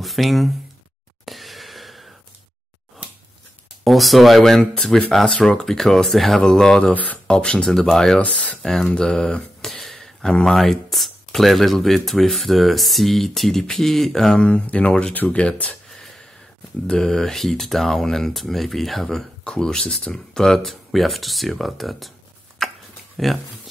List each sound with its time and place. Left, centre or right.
0.0 s speech: centre
1.2 s a sound: centre
3.8 s speech: centre
6.9 s speech: left
7.2 s speech: centre
8.2 s speech: left
8.6 s speech: centre
9.6 s a sound: centre
10.4 s speech: centre
14.4 s speech: left
16.8 s speech: centre
22.6 s a sound: centre
23.1 s speech: centre